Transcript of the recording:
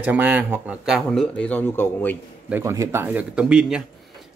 200A hoặc là cao hơn nữa, đấy do nhu cầu của mình. Đấy, còn hiện tại giờ cái tấm pin nhá.